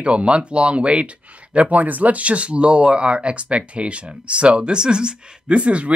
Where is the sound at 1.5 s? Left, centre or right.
Right.